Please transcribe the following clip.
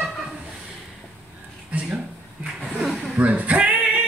How's it go? Bread. Hey!